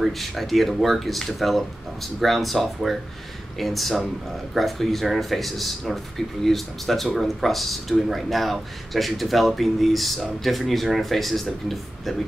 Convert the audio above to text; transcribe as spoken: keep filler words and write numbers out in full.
Outreach idea to work is develop um, some ground software and some uh, graphical user interfaces in order for people to use them. So that's what we're in the process of doing right now, is actually developing these um, different user interfaces that we can that we